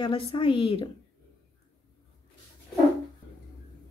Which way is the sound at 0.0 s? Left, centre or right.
Centre.